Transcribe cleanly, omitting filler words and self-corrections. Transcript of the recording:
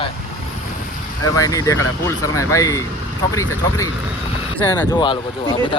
અરે ભાઈ, નહીં દેખાડે, ફૂલ શરમાય ભાઈ. છોકરી છે, છોકરી છે એને. જો આ લોકો, જો આ બધા.